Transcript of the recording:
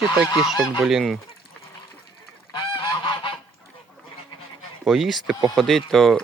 Такі, що, блін, поїсти, походити, то.